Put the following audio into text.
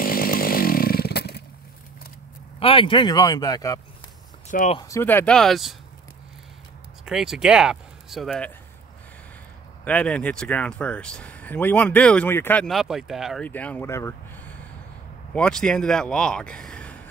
I can turn your volume back up. So see what that does? It creates a gap so that that end hits the ground first. And what you want to do is when you're cutting up like that, or down, whatever, watch the end of that log.